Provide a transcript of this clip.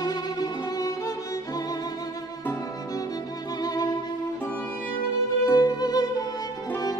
(no speech)